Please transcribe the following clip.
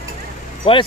¿Cuál es?